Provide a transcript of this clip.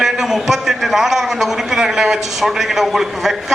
38 நாடாளுமன்ற உறுப்பினர்களை வச்சு சொல்றீங்களே, உங்களுக்கு வெக்க.